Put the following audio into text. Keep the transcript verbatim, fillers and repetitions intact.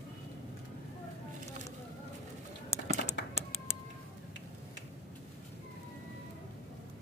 (no speech)